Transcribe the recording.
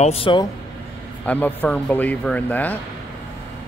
Also, I'm a firm believer in that.